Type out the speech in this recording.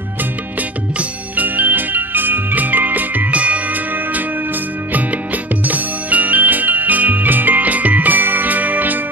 (no speech)